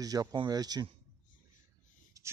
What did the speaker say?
Japon veya Çin.